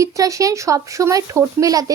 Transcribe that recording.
সুচিত্রা সেন সবসময় ঠোঁট মেলাতে।